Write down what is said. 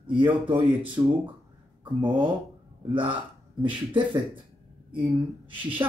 יהיה אותו ייצוג כמו למשותפת עם 6.